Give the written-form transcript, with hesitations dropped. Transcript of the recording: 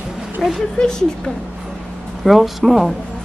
Where'd the fishies go? They're all small.